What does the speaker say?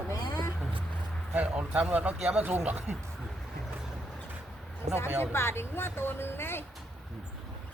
แม่ ให้เอา300เอาเกียร์มาสูงดอก เอาไปเอา 30 บาทเองงัวตัวหนึ่งไง